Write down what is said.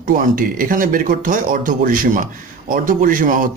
20। এখানে বের করতে হয় অর্ধপরিসীমা। অর্ধপরিসীমা।